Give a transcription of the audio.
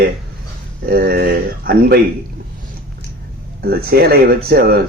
அன்பை அந்த சேலையை வச்சு.